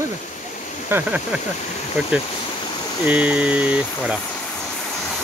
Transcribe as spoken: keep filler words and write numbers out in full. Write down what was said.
Ok. Et voilà.